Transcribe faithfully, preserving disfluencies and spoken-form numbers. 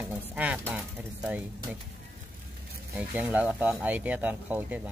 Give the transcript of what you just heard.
នឹងស្អាតបាទឫស្សីនេះហើយអញ្ចឹងឥឡូវអត់តន់អីទេអត់តន់ខូចទេបាទ។